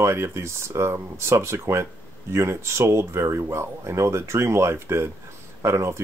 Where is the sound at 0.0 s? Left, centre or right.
Right.